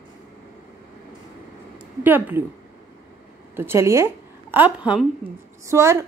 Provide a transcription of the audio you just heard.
W। तो चलिए अब हम स्वर।